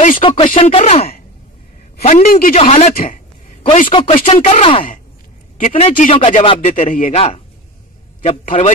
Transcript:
इसको क्वेश्चन कर रहा है? फंडिंग की जो हालत है, कोई इसको क्वेश्चन कर रहा है? कितने चीजों का जवाब देते रहिएगा? जब फरवरी।